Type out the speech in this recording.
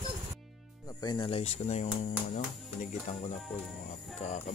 Na-finalize ko na yung ano, pinigitan ko na po yung mga pagkakabit.